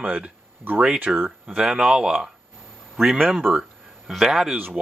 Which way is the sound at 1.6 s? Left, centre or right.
Centre.